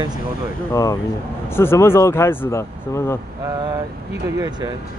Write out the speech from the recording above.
巡逻队。哦，明白。是什么时候开始的？什么时候？一个月前。